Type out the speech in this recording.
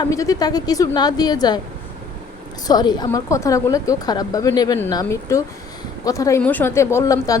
আমি যদি তাকে কিছু না দিয়ে যাই, সরি আমার কথাগুলো কেউ খারাপভাবে নেবেন না, আমি একটু কথাটা ইমোশনাতে বললাম তার।